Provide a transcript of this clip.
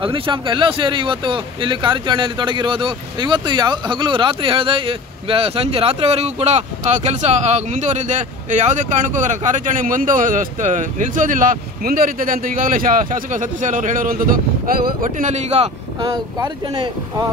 ಅಗ್ನಿಶಾಮಕ ಎಲ್ಲ ಸೇರಿ ಇವತ್ತು ಇಲ್ಲಿ ಕಾರ್ಯಾಚರಣೆಯಲ್ಲಿ ತೊಡಗಿರುವುದು. ಇವತ್ತು ಯಾವ ಹಗಲು ರಾತ್ರಿ ಹೇಳದೆ ಸಂಜೆ ರಾತ್ರಿವರೆಗೂ ಕೂಡ ಕೆಲಸ ಮುಂದುವರಿದೆ. ಯಾವುದೇ ಕಾರಣಕ್ಕೂ ಕಾರ್ಯಾಚರಣೆ ಮುಂದೆ ನಿಲ್ಲಿಸೋದಿಲ್ಲ, ಮುಂದುವರಿತದೆ ಅಂತ ಈಗಾಗಲೇ ಶಾಸಕ ಸತೀಶ್ ಅವರು ಹೇಳಿರುವಂಥದ್ದು. ಒಟ್ಟಿನಲ್ಲಿ ಈಗ ಕಾರ್ಯಾಚರಣೆ.